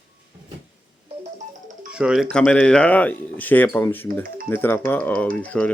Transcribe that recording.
Şöyle kamerayla şey yapalım şimdi. Ne tarafa? Şöyle.